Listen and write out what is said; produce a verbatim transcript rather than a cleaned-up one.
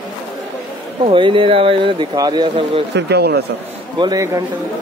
वो हो ही नहीं रहा भाई, मैंने दिखा दिया सब कुछ। फिर क्या बोल रहा है सर? बोले एक घंटे में।